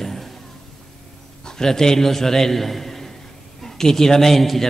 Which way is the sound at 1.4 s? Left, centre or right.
Centre.